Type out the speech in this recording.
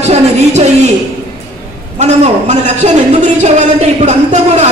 లక్ష్యాన్ని రీచ్ అయ్యి మనము మన లక్ష్యాన్ని ఎందుకు రీచ్ అవ్వాలంటే ఇప్పుడు అంతా కూడా.